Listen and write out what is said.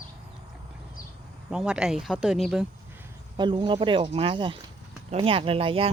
ลองวัดไอ้เคาน์เตอร์นี่เบิ่ง ว่าลุงเลาบ่ได้ออกมาจ้ะ เลายากหลายๆ อย่าง